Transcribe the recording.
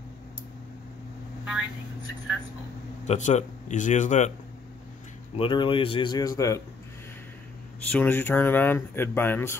Binding successful. That's it. Easy as that. Literally as easy as that. As soon as you turn it on, it binds.